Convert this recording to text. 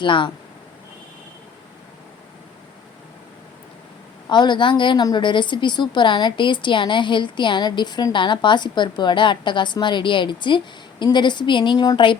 அவ்வளோதாங்க, நம்மளோட ரெசிபி சூப்பரான, டேஸ்டியான, ஹெல்த்தியான, டிஃப்ரெண்ட்டான பாசிப்பருப்பு வடை அட்டகாசமாக ரெடி ஆகிடுச்சு. இந்த ரெசிபியை நீங்களும் ட்ரை.